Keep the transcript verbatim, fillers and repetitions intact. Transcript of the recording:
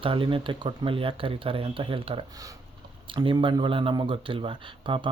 ತಾಳಿನೇ ತೆಕ್ಕೊಟ್ಮೇಲೆ ಯಾಕೆ ಕರೀತಾರೆ ಅಂತ ಹೇಳ್ತಾರೆ. ನಿಮ್ಮ ಬಂಡವಾಳ ನಮಗೆ ಗೊತ್ತಿಲ್ವಾ ಪಾಪ.